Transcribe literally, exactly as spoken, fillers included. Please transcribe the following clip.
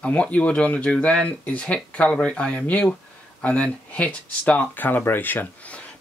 And what you would want to do then is hit calibrate I M U and then hit start calibration.